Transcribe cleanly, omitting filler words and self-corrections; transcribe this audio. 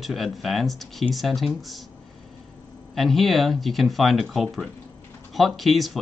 To advanced key settings, and here you can find the culprit. Hotkeys for